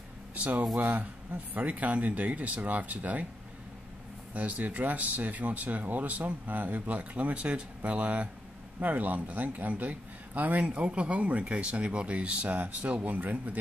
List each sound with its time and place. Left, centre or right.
0.3 s speech: right
4.3 s speech: right
10.7 s speech: right